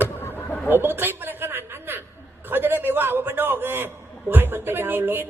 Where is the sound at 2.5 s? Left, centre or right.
Right.